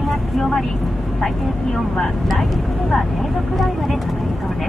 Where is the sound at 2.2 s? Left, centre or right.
Centre.